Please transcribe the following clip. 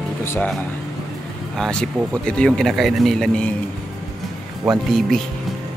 Dito sa Sipocot. Ito yung kinakainan nila ni 1TV.